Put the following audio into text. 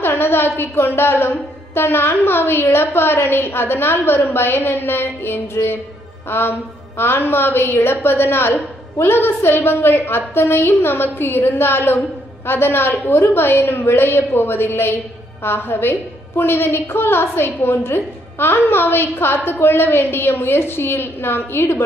தனதாக்கி கொண்டாலும் தன் ஆன்மாவை இழப்பாரெனில் அதனால் வரும் பயன் என்ன என்று. ஆம், ஆன்மாவை இழப்பதனால் உலக செல்வங்கள் அத்தனையும் நமக்கு இருந்தாலும் அதனால் ஒரு பயனும் விளையப் போவதில்லை. ஆகவே புனித நிக்கோலாஸை போன்று ஆன்மாவை காத்து கொள்ள வேண்டிய முயற்சியில் நாம் ஈடுபட.